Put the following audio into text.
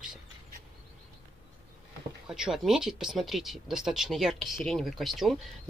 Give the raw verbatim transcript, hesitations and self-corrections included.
Хочу отметить, посмотрите, достаточно яркий сиреневый костюм.